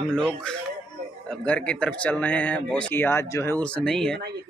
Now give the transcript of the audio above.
हम लोग अब घर की तरफ चल रहे हैं। बॉस की आज जो है उर्स नहीं है।